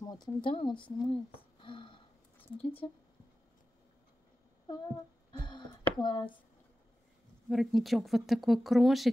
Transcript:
Смотрим. Да, он снимается. Смотрите. Класс. Воротничок вот такой крошечный.